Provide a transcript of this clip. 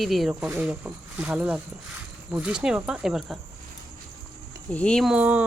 দিয়ে এরকম এরকম ভালো লাগবে, বুঝিস নি বাবা? এবার খা। হিম।